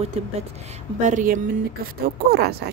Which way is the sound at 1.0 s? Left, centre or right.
Right.